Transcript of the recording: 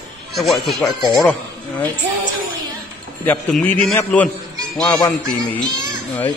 Nó gọi thuộc loại cổ rồi. Đấy. Đẹp từng mm luôn, hoa văn tỉ mỉ. Đấy.